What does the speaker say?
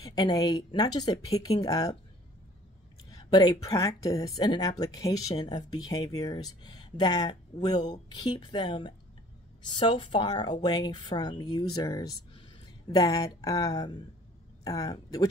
And a not just a picking up, but a practice and an application of behaviors that will keep them so far away from users that which